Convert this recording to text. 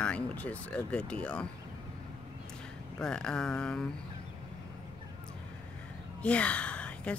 Which is a good deal. But yeah, you guys.